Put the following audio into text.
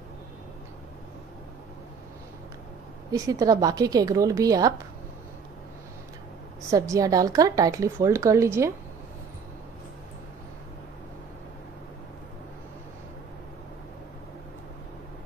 इसी तरह बाकी के एग रोल भी आप सब्जियां डालकर टाइटली फोल्ड कर लीजिए।